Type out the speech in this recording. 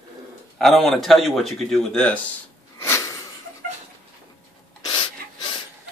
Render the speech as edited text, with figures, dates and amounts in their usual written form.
I don't want to tell you what you could do with this.